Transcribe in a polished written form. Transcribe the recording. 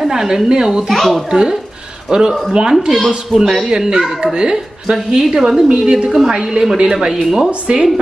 நான் எண்ணெயை ஊற்றி போட்டு ஒரு 1 டேபிள் ஸ்பூன் மாதிரி எண்ணெய் இருக்குது. இப்போ ஹீட்டை வந்து மீடியத்துக்கும் ஹையிலையும் இடையில வையுங்க. சேம்.